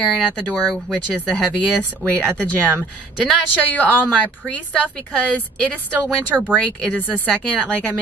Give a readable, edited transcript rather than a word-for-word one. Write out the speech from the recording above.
At the door, which is the heaviest weight at the gym. Did not show you all my pre-stuff because it is still winter break. It is the second, like I